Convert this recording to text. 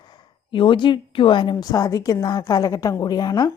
യോജിക്കുവാനും സാധിക്കുന്ന കാലഘട്ടം കൂടിയാണ്.